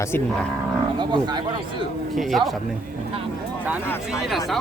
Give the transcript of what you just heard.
สิ้นนะ ลูก KF31 34นะ